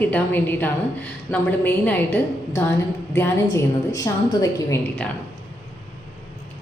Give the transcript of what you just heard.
കിട്ടാൻ വേണ്ടിയിട്ടാണ് നമ്മൾ മെയിനായിട്ട് ധ്യാനം ചെയ്യുന്നത്, ശാന്തതയ്ക്ക് വേണ്ടിയിട്ടാണ്.